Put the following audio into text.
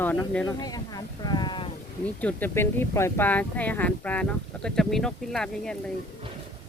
เนาะเดี๋ยวเนาะ ให้อาหารปลา นี่จุดจะเป็นที่ปล่อยปลาให้อาหารปลาเนาะแล้วก็จะมีนกพิราบเยอะแยะเลย